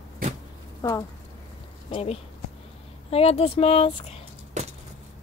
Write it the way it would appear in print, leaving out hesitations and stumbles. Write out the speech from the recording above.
Well, maybe. I got this mask.